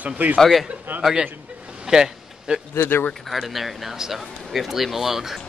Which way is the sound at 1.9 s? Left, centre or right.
Centre.